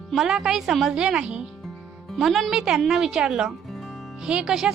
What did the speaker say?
मला काही समजले नाही, म्हणून मी त्यांना विचारलं, हे कशा?